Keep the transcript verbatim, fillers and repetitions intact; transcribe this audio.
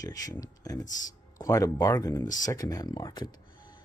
Injection, and it's quite a bargain in the second-hand market.